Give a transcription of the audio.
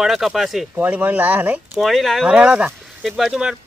પડે કપાસી. પોણી મોણી લાયા નહીં? પાણી લાવ્યો. હરેડો તા. એક બાજુ માર.